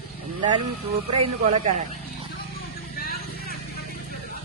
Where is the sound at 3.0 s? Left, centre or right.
Left.